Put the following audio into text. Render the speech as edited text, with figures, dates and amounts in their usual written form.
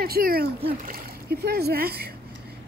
Actually, he put his mask.